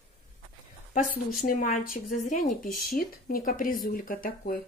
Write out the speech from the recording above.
Послушный мальчик, зазря не пищит, не капризулька такой.